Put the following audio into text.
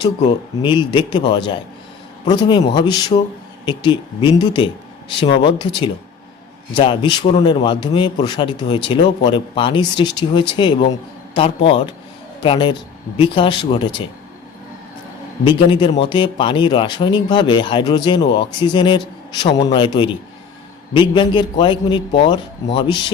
উল্লেখযোগ্য মিল দেখতে পাওয়া যায়। প্রথমে মহাবিশ্ব একটি বিন্দুতে সীমাবদ্ধ ছিল, যা বিস্ফোরণের মাধ্যমে প্রসারিত হয়েছিল। পরে পানি সৃষ্টি হয়েছে এবং তারপর প্রাণের বিকাশ ঘটেছে। বিজ্ঞানীদের মতে পানি রাসায়নিকভাবে হাইড্রোজেন ও অক্সিজেনের সমন্বয়ে তৈরি। বিগ ব্যাংয়ের কয়েক মিনিট পর মহাবিশ্বে।